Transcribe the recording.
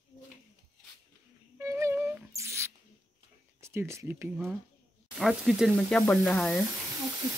Still sleeping, हाँ। आज kitchen में क्या बन रहा है?